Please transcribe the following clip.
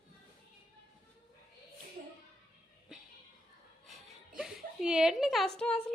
ఏంటి కష్టం అసలు.